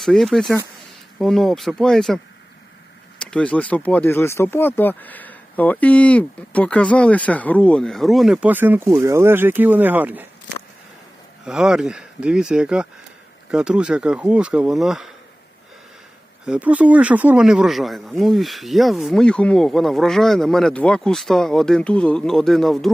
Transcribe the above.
Сипеться, воно обсипається. Тобто листопад із листопада. І показалися грони. Грони пасинкові, але ж які вони гарні. Гарні. Дивіться, яка Катруся Каховська, вона. Просто говорю, що форма не врожайна. Ну, я в моїх умовах вона врожайна, в мене два куста, один тут, один.